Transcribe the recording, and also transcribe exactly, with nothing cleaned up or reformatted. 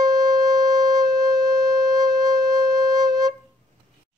(no speech)